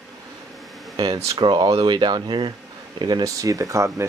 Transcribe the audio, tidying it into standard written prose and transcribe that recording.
And scroll all the way down here. You're going to see the Cogniz